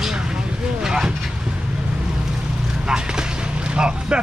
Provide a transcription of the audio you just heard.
来，好。